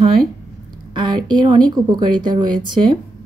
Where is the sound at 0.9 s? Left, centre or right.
Centre.